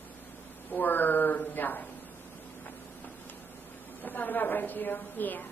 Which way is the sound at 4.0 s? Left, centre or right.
Left.